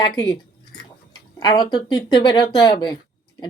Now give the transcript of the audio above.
রাখি, আবার তো তীর্থে বেরোতে হবে।